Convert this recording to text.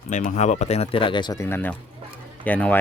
May manghaba pa tayong natira, guys. So tingnan nyo. Yan ang.